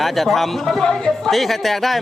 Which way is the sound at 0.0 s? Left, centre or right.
Centre.